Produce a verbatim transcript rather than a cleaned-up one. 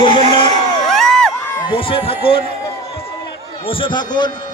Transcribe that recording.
করবেন না, বসে থাকুন, বসে থাকুন।